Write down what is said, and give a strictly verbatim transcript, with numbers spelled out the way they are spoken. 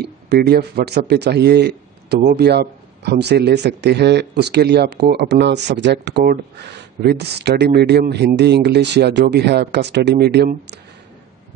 P D F WhatsApp पे चाहिए तो वो भी आप हमसे ले सकते हैं। उसके लिए आपको अपना subject code with study medium Hindi, English या जो भी है आपका स्टडी मीडियम।